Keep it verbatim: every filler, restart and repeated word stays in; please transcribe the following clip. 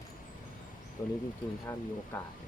ตัวนี้จริงๆ ถ้ามีโอกาส